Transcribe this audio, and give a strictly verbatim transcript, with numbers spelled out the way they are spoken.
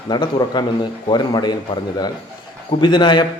നട തുറക്കാമെന്ന് കോരൻ മടയൻ പറഞ്ഞതിനാൽ കുപിതനായ.